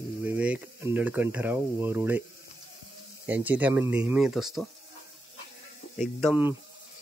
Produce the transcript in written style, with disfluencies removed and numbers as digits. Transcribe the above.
विवेक निळकंठराव वरुळे यांच्या इथे आम्ही नेहमी येत असतो. एकदम.